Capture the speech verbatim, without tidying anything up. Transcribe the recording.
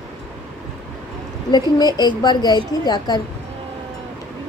लेकिन मैं एक बार गई थी, जाकर।